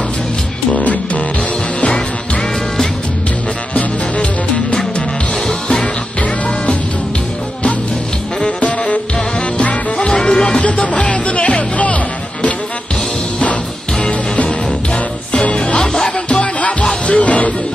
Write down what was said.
Come on, New York, get them hands in the air, come on. I'm having fun, how about you?